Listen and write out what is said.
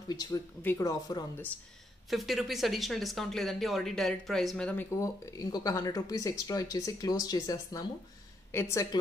Which we could offer on this. ₹50 additional discount లేదండి. Already direct price మీద మీకు ఇంకొక ₹100 ఎక్స్ట్రా ఇచ్చేసి క్లోజ్ చేసేస్తున్నాము. It's a.